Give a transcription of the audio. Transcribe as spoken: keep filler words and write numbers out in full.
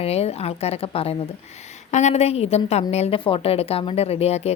പഴയ ആൾക്കാരൊക്കെ പറയുന്നത്. അങ്ങനെ ദേ ഇതും തംബ്നെയിലിന്റെ ഫോട്ടോ എടുക്കാൻ വേണ്ടി റെഡിയാക്കി.